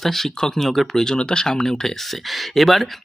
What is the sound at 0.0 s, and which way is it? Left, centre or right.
Speech, centre.